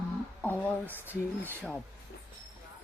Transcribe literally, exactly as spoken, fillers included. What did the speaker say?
Our steel shop.